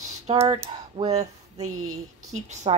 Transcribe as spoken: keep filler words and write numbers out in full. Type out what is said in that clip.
Start with the keep side.